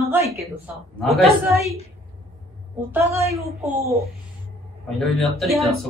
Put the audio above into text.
長いけどさ、長いっすね。お互いをこまあ、いろいろやったりっていうのはす。